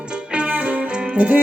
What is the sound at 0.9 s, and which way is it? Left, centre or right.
Music, right.